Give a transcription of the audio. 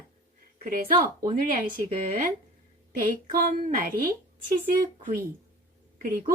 그래서 오늘 양식은 베이컨 말이 치즈 구이, 그리고